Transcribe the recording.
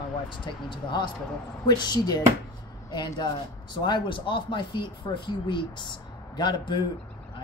My wife to take me to the hospital, which she did. And so I was off my feet for a few weeks, got a boot.